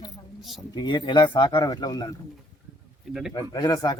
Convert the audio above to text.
మీకు ఎలా సహకారం ఎట్లా ఉందంటారు? ఏంటండి? ప్రజల సహకారం.